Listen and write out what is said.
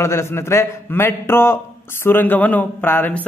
ಸ್ನೇಹಿತರೆ ಮೆಟ್ರೋ ಸುರಂಗವನ್ನು ಪ್ರಾರಂಭಿಸ.